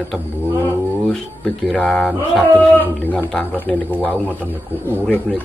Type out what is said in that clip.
Tembus pikiran saking sing jenengan tanglet niku wau ngoten niku urip niku.